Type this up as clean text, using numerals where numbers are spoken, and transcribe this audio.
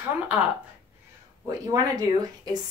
Come up. What you want to do is